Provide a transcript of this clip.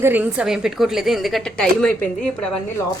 Rings అవి ఏం పెట్టుకోవట్లేదు, ఎందుకంటే టైం అయిపోయింది. ఇప్పుడు అవన్నీ లోపల.